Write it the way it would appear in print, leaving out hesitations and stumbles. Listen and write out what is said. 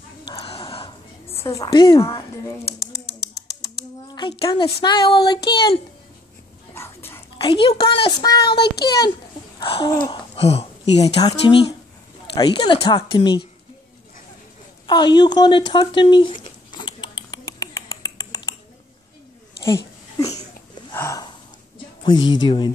Says I'm Boo. not doing anything. Leave me alone. I gonna smile again. Are you gonna smile again? Oh, you gonna talk to me? Are you gonna talk to me? Are you gonna talk to me? Hey. What are you doing?